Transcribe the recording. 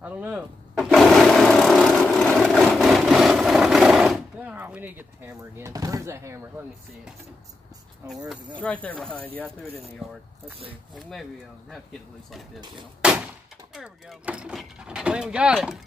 I don't know. We need to get the hammer again. Where's that hammer? Let me see it. Oh, where is it going? It's right there behind you. I threw it in the yard. Let's see. Well, maybe I'll have to get it loose like this, you know. There we go. I think we got it.